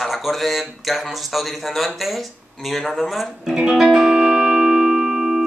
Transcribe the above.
Al acorde que hemos estado utilizando antes, mi menor normal.